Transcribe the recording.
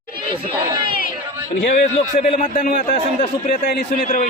तसं काय नाही. पण ह्या वेळेस लोकसभेला मतदान आता समजा सुप्रियाताई आणि सुनेत्रा.